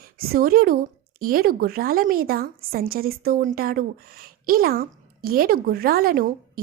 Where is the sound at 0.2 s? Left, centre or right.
Right.